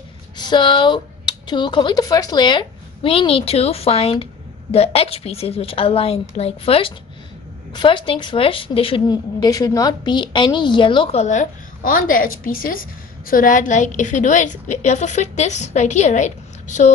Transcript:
So to complete the first layer, we need to find the edge pieces which align. Like first things first, there should not be any yellow color on the edge pieces, so that like if you do it, you have to fit this right here, right? So